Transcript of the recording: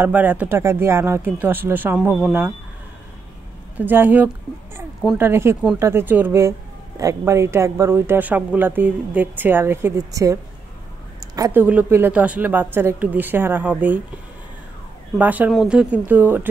বারবার এত টাকা দিয়ে আনা কিন্তু আসলে সম্ভব না। তো যাই হোক, কোনটা রেখে কোনটাতে চড়বে, একবার এটা একবার ওইটা, সবগুলাতেই দেখছে আর রেখে দিচ্ছে। এতগুলো পেলে তো আসলে বাচ্চারা একটু দিশেহারা হবেই। বাসার মধ্যেও কিন্তু।